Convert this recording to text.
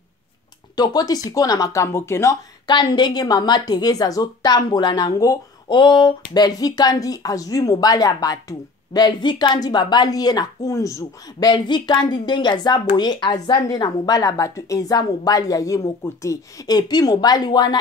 Tokoti sikoyo na makambo keno ka ndenge mama Therese azotambola nango. O Bellevue Kandi azwi mobali ya bato, Bellevue Kandi babali ye na kunzu, Bellevue Kandi ndenge aza boye, aza nde na mobali ya bato, eza mobali ya ye moko te. Et puis mobali wana.